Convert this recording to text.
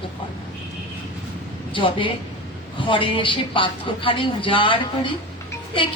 করা। যবে ঘরে এসে পাত্রখানি উজাড় করি, এ।